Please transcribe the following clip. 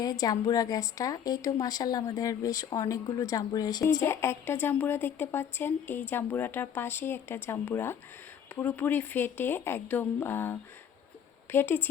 জাম্বুরা গাছটা। এই তো মাশাআল্লাহ আমাদের বেশ অনেকগুলো জাম্বুরা এসেছে। এই যে একটা জাম্বুরা দেখতে পাচ্ছেন, এই জাম্বুরাটার পাশেই একটা জাম্বুরা পুরোপুরি ফেটে একদম ফেটেছিল।